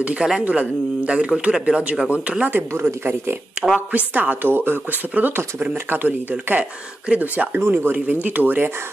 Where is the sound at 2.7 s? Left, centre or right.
Right.